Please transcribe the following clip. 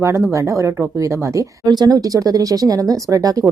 ഒരുപാടൊന്നും വേണ്ട, ഓരോ ഡ്രോപ്പ് വീതം മതി. വെളിച്ചെണ്ണ ഉറ്റിച്ചു കൊടുത്തതിന് ശേഷം ഞാനൊന്ന് സ്പ്രെഡാക്കി.